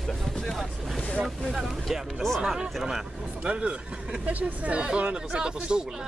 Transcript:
Jävlar, det small till och med. Där är du. Ordförande får sitta på stol.